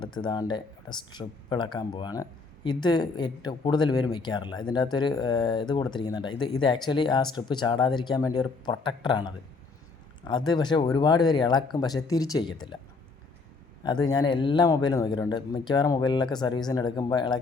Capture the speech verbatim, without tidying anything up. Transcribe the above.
അടുത്ത് ദാണ്ടെ ഇവിടെ സ്ട്രിപ്പ് ഇളക്കാൻ പോവാണ്. ഇത് ഏറ്റവും കൂടുതൽ പേരും വയ്ക്കാറില്ല. ഇതിന്റെ അകത്തൊരു ഇത് കൊടുത്തിരിക്കുന്നുണ്ട്. ഇത് ഇത് ആക്ച്വലി ആ സ്ട്രിപ്പ് ചാടാതിരിക്കാൻ വേണ്ടി ഒരു പ്രൊട്ടക്ടറാണത്. അത് പക്ഷേ ഒരുപാട് പേര് ഇളക്കും, പക്ഷേ തിരിച്ച് വയ്ക്കത്തില്ല. അത് ഞാൻ എല്ലാ മൊബൈലും നോക്കിയിട്ടുണ്ട്. മിക്കവാറും മൊബൈലിലൊക്കെ സർവീസിന് എടുക്കുമ്പോൾ ഇളക്കി.